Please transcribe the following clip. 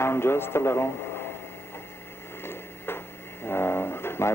Just a little. My